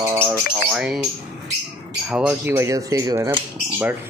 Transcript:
और हवा की वजह से जो है ना बर्ड्स।